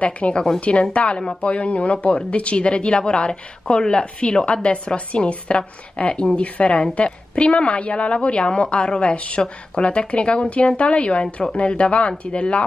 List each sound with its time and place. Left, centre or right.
0.0 s a woman's voice: left
1.1 s a woman's voice: left